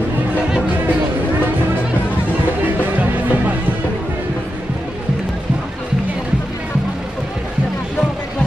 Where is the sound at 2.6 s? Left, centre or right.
Right.